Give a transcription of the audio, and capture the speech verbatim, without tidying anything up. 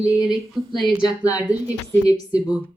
Dileyerek kutlayacaklardır. Hepsi hepsi bu.